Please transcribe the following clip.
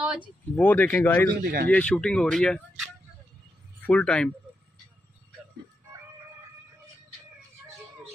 वो देखें गाइस, ये शूटिंग हो रही है फुल टाइम।